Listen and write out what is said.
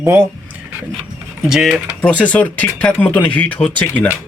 যে প্রসেসর ঠিকঠাক মতন হিট হচ্ছে কিনা।